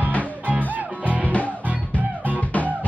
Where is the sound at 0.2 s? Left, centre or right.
Right.